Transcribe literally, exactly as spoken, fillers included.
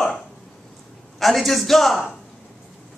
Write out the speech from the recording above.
And it is gone.